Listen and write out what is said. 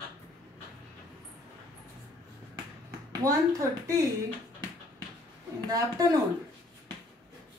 1:30 in the afternoon.